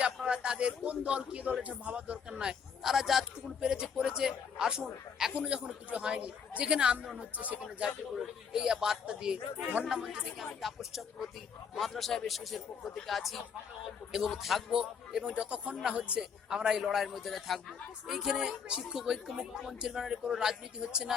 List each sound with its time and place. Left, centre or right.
0.0 s speech: centre
2.9 s a man's voice: centre
3.6 s a man's voice: centre
7.2 s speech: right
7.9 s a man's voice: centre
10.2 s a man's voice: centre
14.7 s a man's voice: centre